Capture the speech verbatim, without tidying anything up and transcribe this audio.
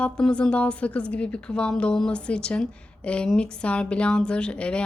Tatlımızın daha sakız gibi bir kıvamda olması için e, mikser, blender veya